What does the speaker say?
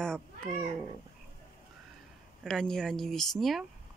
По ранней-ранней весне.